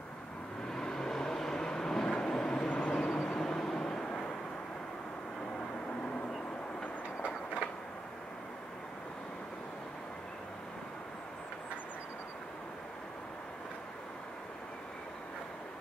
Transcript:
(no speech)